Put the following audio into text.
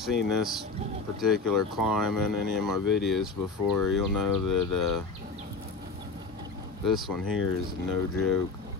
Seen this particular climb in any of my videos before, you'll know that this one here is no joke.